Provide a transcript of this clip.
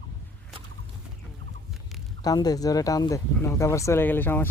টান দে, জোরে টান দে, নৌকা আবার চলে গেলে সমস্যা।